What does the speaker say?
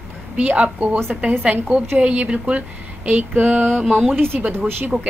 भी आपको हो सकता है। साइनकोप जो है ये बिल्कुल एक मामूली सी बदहोशी को